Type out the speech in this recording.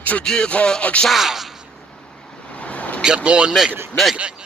to give her a child. Kept going negative, negative.